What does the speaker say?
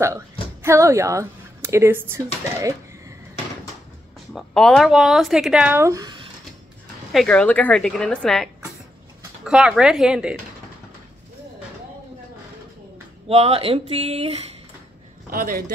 So, hello y'all. It is Tuesday. All our walls taken down. Hey girl, look at her digging in the snacks. Caught red-handed. Wall empty. All their